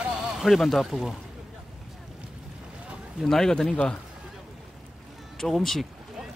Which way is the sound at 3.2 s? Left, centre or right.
Centre.